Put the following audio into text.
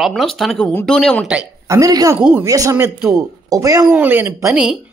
Problems తనకు ఉంటూనే ఉంటాయి. అమెరికాకు వీసమెత్తు ఉపయోగం లేని పని.